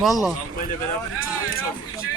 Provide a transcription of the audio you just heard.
Valla. Almayla beraber.